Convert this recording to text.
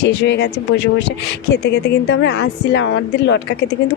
শেষ হয়ে গেছে। বসে বসে খেতে খেতে কিন্তু আমরা আসছিলাম। আমাদের লটকা খেতে কিন্তু।